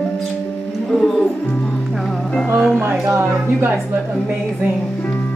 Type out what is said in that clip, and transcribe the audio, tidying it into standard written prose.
Oh my God, you guys look amazing.